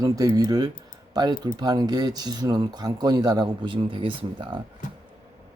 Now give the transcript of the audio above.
주름대 위를 빨리 돌파하는 게 지수는 관건이다라고 보시면 되겠습니다.